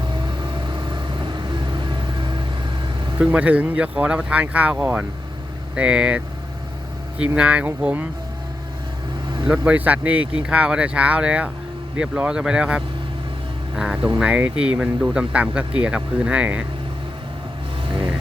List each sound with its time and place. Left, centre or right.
1.3 s vehicle: right
3.2 s speech: centre
7.3 s speech: centre
9.5 s speech: right